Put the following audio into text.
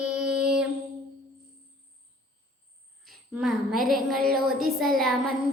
മാമരങ്ങൾ ഓതി സലാമന്തി.